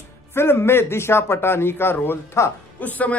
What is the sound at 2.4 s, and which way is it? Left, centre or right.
Speech, left.